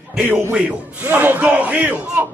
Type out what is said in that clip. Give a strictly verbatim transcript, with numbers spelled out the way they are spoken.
Ill will. I'm on dog heels.